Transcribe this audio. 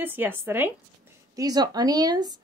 This yesterday. These are onions.